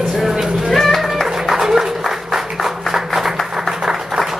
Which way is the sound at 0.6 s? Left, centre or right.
Centre.